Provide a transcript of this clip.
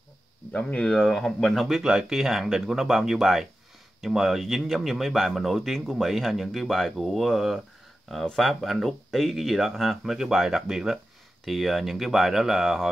Giống như không, mình không biết là cái hạn định của nó bao nhiêu bài, nhưng mà dính giống như mấy bài mà nổi tiếng của Mỹ hay những cái bài của Pháp, Anh, Úc, Ý cái gì đó ha, mấy cái bài đặc biệt đó thì những cái bài đó là họ.